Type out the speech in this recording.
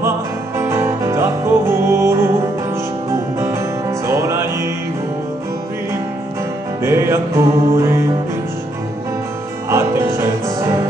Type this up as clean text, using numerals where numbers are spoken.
Takovou ručku, co na ní mluvím, jde jako rybičku, a ty přece.